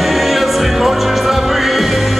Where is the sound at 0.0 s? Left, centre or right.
Centre.